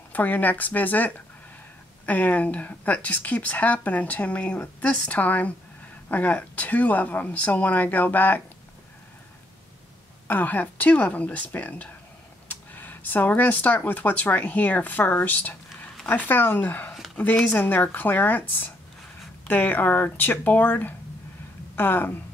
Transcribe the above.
for your next visit. And that just keeps happening to me. But this time I got two of them. So when I go back, I'll have two of them to spend. So we're going to start with what's right here first. I found these in their clearance. They are chipboard.